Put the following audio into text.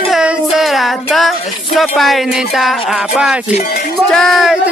Tercerata supayninta apachi. Chay.